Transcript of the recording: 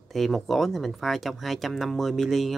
Thì một gói này mình pha trong 250 ml.